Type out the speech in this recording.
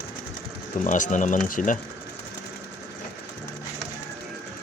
Tumaas na naman sila.